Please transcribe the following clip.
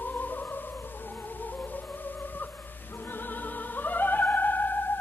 (no speech)